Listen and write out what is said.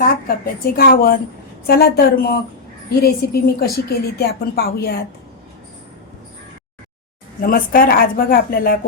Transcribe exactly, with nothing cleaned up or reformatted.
सात कप्प्याचे घावन. चला तर मग ही रेसिपी मी कशी केली ते आपण पाहूयात. नमस्कार, आज बघा आपल्याला.